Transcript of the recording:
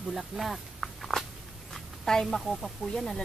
Bulaklak. Thai Makopa po yan.